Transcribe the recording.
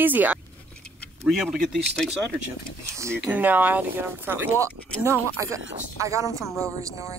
Easy. Were you able to get these stateside or did you have to get these from the UK? No, I had to get them from. Well, no, I got them from Rovers North.